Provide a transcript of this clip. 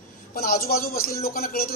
पण आजूबाजू बसलेल्या लोकांना कळत.